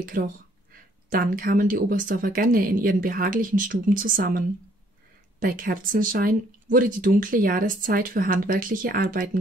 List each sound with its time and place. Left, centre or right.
0.0 s speech: right